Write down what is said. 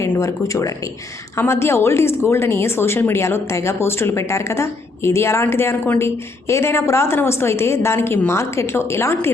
End వరకు చూడండి. ఆ మధ్య old is gold అని సోషల్ మీడియాలో తెగ పోస్టులు పెట్టారు కదా, ఇది అలాంటిదే అనుకోండి. ఏదైనా పురాతన వస్తువు అయితే దానికి మార్కెట్లో ఎలాంటి